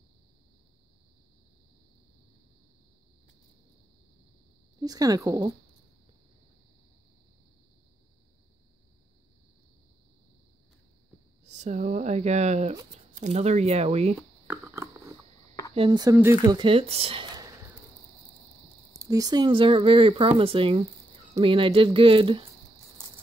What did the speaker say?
He's kind of cool. So I got another Yowie and some duplicates. These things aren't very promising. I mean, I did good.